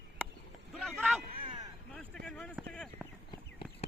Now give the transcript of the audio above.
দৌড়াও দৌড়াও।